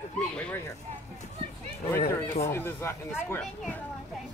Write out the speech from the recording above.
Wait right here. Right here in the square.